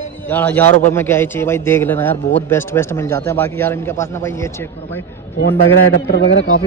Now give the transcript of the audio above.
यार 1000 रुपये में क्या ही चाहिए भाई, देख लेना यार, बहुत बेस्ट बेस्ट मिल जाते हैं। बाकी यार इनके पास ना भाई ये चेक करो भाई, फोन वगैरह एडाप्टर वगैरह काफ़ी।